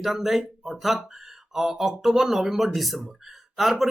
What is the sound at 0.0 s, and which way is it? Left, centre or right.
Speech, centre.